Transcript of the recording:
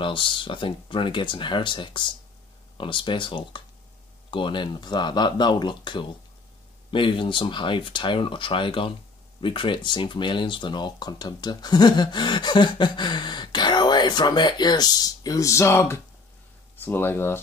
Else? I think Renegades and Heretics on a Space Hulk going in with that. That would look cool. Maybe even some Hive Tyrant or Trigon. Recreate the scene from Aliens with an Orc Contemptor. Get away from it, you Zog! Something like that.